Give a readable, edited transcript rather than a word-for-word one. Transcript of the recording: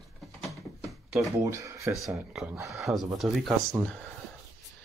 das Boot festhalten können. Also Batteriekasten.